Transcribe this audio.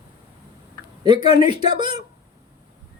Acre निष्ठा बा।